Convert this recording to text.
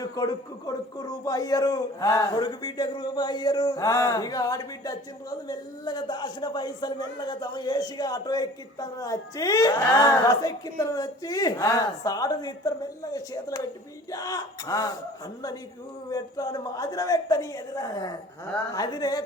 కొడుకు కొడుకు రూపాయి అయ్యరు, కొడుకు బిడ్డకు రూపాయి అయ్యరు. ఇక ఆడబిడ్డ వచ్చిన రోజు మెల్లగా దాచిన పైసలు మెల్లగా తమ ఏసిగా ఆటో ఎక్కిస్తాను వచ్చి, బస్ ఎక్కిస్తాను వచ్చి, సాడు తీస్తారు మెల్లగా చేతులు పెట్టి, బిడ్డ అన్న నీకు పెట్టాను మాదిన పెట్టని ఎదురా అదినే.